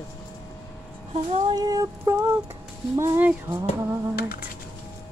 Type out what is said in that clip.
How you broke my heart.